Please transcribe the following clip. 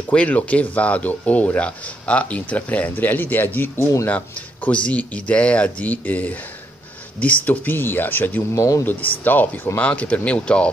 Quello che vado ora a intraprendere è l'idea di una così idea di distopia, cioè di un mondo distopico, ma anche per me utopico.